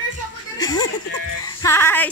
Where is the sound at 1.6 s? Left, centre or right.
Centre.